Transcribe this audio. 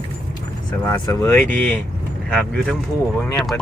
สว่างเสวยดีนะครับ อยู่ทั้งผู้พวกเนี้ยไป